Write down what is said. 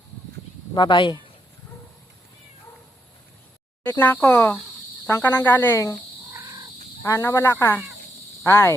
Bye-bye. Balik na ako. Saan ka nang galing? Ah, nawala ka. Ay.